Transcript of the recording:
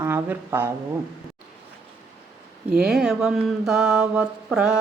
ആവിർഭാവവും. ഏവം താവത്.